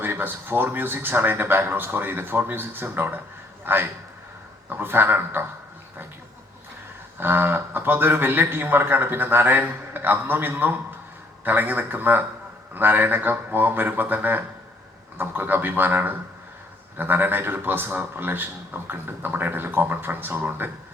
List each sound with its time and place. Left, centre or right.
0.0 s a man's voice: right
7.2 s a man's voice: right